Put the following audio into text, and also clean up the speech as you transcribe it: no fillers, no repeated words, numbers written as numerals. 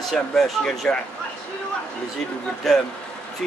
الإنسان باش يرجع يزيد قدام.